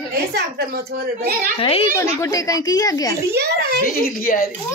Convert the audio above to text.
हिसाब कर मो छोरे भाई। है ही कोनी गुड्डे, कहीं किया गया? लिया रे। लिया रे।